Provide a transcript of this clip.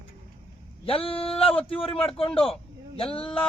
ಎಲ್ಲ ಒತ್ತುವರಿ ಮಾಡಿಕೊಂಡು ಎಲ್ಲ.